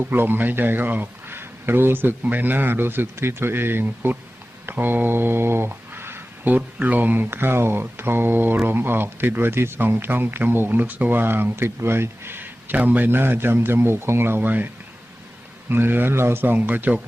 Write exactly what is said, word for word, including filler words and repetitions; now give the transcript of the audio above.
กลมหายใจเข้าออก รู้สึกใบหน้ารู้สึกที่ตัวเองพุทโธ พุทลมเข้าโธลมออกติดไว้ที่สองช่องจมูกนึกสว่างติดไว้ จำใบหน้าจำจมูกของเราไว้ เหนือเราส่องกระจก